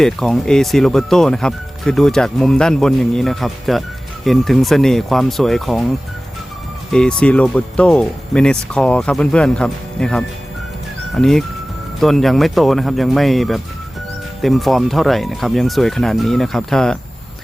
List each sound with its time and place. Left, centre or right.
0.0 s speech: centre
6.9 s speech: centre